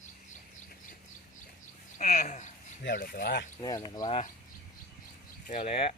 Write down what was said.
แล้วเลยตัว เนี่ยเลยนะวะ แล้วแหละ